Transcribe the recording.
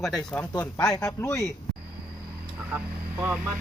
ก็ได้สองต้นไปครับลุย ครับพอมา